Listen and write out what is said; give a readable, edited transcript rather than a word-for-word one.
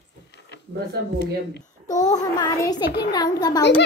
बस अब हो गया। तो हमारे सेकंड राउंड का बाउल।